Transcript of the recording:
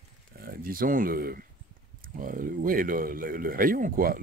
Disons le rayon, quoi.